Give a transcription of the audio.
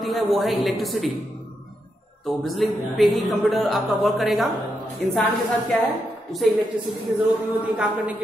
है वो है इलेक्ट्रिसिटी। तो बिजली पे ही कंप्यूटर आपका वर्क करेगा। इंसान के साथ क्या है, उसे इलेक्ट्रिसिटी की जरूरत नहीं होती है काम करने के।